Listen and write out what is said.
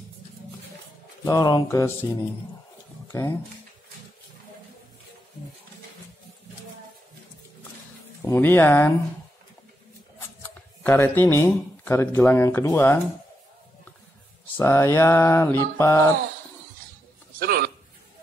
Dorong ke sini. Oke. Kemudian karet ini, karet gelang yang kedua, saya lipat.